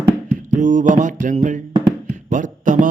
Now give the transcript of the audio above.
രൂപമാറ്റങ്ങൾ.